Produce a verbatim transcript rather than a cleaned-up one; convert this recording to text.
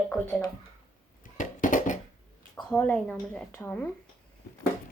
Lajkujcie, no. Kolejną rzeczą.